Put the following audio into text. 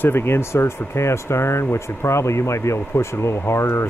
Specific inserts for cast iron, which would probably you might be able to push it a little harder.